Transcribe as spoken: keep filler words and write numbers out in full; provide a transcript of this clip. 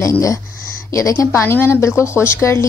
लेंगे। ये देखें पानी मैंने बिल्कुल खुश्क कर लिया।